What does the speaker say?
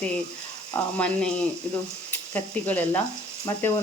ಮನೆ ಇದು ಕತ್ತಿಗಳೆಲ್ಲ. ಮತ್ತು.